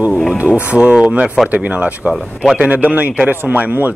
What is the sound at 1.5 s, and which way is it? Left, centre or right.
A man's voice, right.